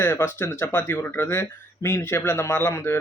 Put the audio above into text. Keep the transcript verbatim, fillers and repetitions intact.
First இந்த சப்பாத்தி உருட்டுறது, மீன் ஷேப்பில் அந்த மாதிரிலாம் வந்து.